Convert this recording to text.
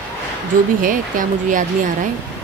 जो भी है, क्या मुझे याद नहीं आ रहा है।